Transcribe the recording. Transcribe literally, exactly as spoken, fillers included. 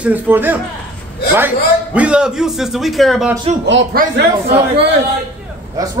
Is for them. Right? Right? We love you, sister. We care about you. All praise the Most High. Right. That's